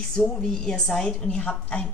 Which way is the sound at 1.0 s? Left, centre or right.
Left.